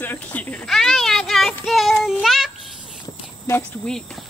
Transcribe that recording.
So cute. I got to next week.